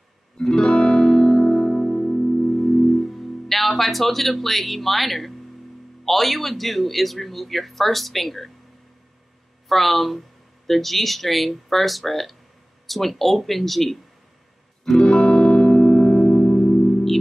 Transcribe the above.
Now, if I told you to play E minor, all you would do is remove your first finger from the G string first fret to an open G. E